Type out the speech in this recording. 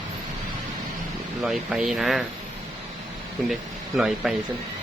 ลอยไปนะ คุณเด้ ลอยไปซั่น.